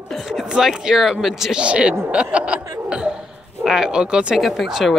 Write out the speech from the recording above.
It's like you're a magician. All right, well, go take a picture with.